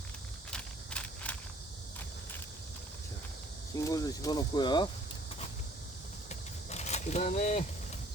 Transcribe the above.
자, 징골도 집어넣고요. 그 다음에